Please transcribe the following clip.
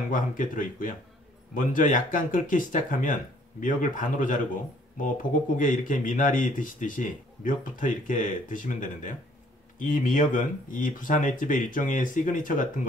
함께 들어있고요. 먼저 약간 끓기 시작하면 미역을 반으로 자르고 뭐 복어국에 이렇게 미나리 드시듯이 미역부터 이렇게 드시면 되는데요. 이 미역은 이 부산 횟집의 일종의 시그니처 같은.